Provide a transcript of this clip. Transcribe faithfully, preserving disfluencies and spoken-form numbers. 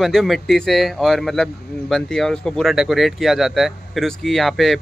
बनती है मिट्टी से और मतलब बनती है और उसको पूरा डेकोरेट किया जाता है। फिर उसकी यहाँ पे।